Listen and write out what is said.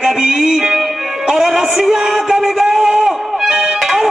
कभी और रसिया कभी गयो। और।